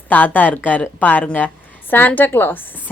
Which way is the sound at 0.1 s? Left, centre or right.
Left.